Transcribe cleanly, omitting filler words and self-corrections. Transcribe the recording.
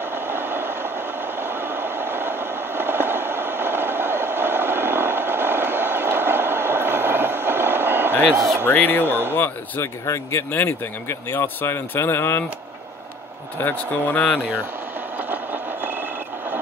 Hey, is this radio or what? It's like I hardly getting anything. I'm getting the outside antenna on. What the heck's going on here?